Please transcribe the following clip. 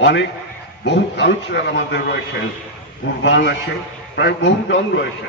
অনেক বহু কাউন্সিলর আমাদের রয়েছেন, কুরবান আছে, প্রায় বহুজন রয়েছেন।